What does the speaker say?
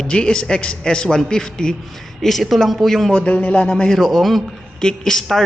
GSX S150 is ito lang po yung model nila na mayroong kick start.